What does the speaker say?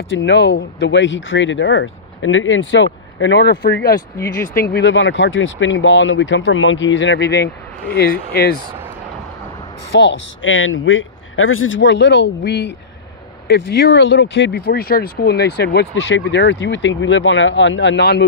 To know the way he created the earth. And so in order for us, you just think we live on a cartoon spinning ball and that we come from monkeys and everything is false. And we, ever since we're little, if you were a little kid before you started school and they said, what's the shape of the earth? You would think we live on a non-moving